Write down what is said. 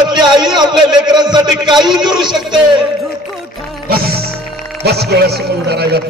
आपली आई आपल्या लेकरांसाठी काही करू शकते. बस बस, डोळ्यासमोर उभा राहिला.